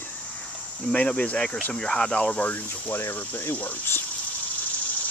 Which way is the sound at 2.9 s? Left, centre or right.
Left.